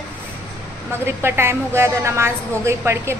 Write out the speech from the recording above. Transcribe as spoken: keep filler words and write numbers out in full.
मगरिब का टाइम हो गया तो नमाज़ हो गई पढ़ के।